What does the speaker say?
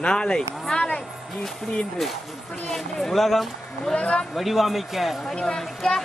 நாளை இப்படி என்று உலகம் வடிவமைக்க.